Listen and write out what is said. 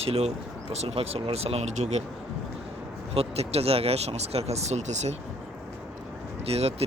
ছিল রসুল পাক সাল্লাল্লাহু আলাইহি সাল্লামের যুগে। প্রত্যেকটা জায়গায় সংস্কার কাজ চলতেছে। 2000।